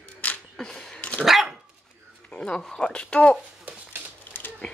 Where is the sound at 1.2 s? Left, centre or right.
Centre.